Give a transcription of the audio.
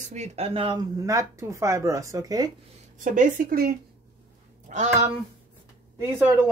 Sweet and not too fibrous, okay? So basically, these are the